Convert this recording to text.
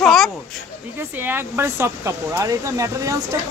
ঠিক আছে, একবারে সফট কাপড়। আর এটা ম্যাটেরিয়ালসটা।